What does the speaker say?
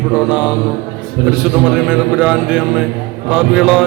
പ്പെട്ടവനാകുന്നു. പരിശുദ്ധ മറിയമേ തമ്പുരാന്റെ അമ്മേ, പാപികളായ.